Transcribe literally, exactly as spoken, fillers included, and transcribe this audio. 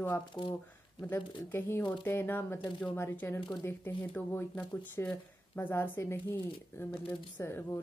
आपको मतलब कहीं होते हैं ना, मतलब जो हमारे चैनल को देखते हैं तो वो इतना कुछ बाज़ार से नहीं मतलब वो।